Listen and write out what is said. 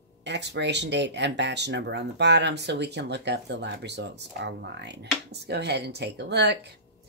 Expiration date and batch number on the bottom so we can look up the lab results online. Let's go ahead and take a look.